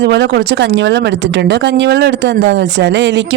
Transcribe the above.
ഇതുപോലെ കുറച്ച് കഞ്ഞിവെള്ളം എടുത്തിട്ടുണ്ട്. കഞ്ഞിവെള്ളം എടുത്തത് എന്താണെന്ന് വെച്ചാൽ എലിക്ക്